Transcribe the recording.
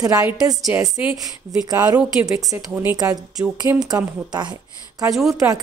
Arthritis जैसे विकारों के विकसित होने का जोखिम कम होता है। खजूर।